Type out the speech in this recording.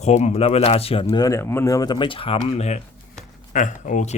คมแล้วเวลาเฉือนเนื้อเนี่ยเนื้อมันจะไม่ช้ำนะฮะ อ่ะโอเค